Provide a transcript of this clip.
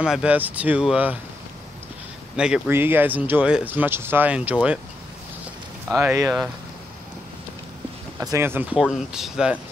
My best to make it where you guys enjoy it as much as I enjoy it. I think it's important that